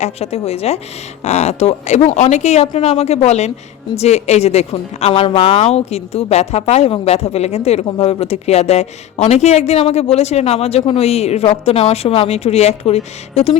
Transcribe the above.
একসাথে হয়ে যায়। তো এবং অনেকেই আপনারা আমাকে বলেন যে এই যে দেখুন আমার মাও কিন্তু ব্যথা পায় এবং ব্যথা পেলে কিন্তু এরকমভাবে প্রতিক্রিয়া দেয়। অনেকেই একদিন আমাকে বলেছিলেন, আমার যখন ওই রক্ত নেওয়ার সময় আমি একটু রিয়্যাক্ট করি, তো তুমি